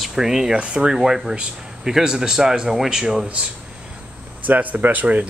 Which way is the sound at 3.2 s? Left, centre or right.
Right.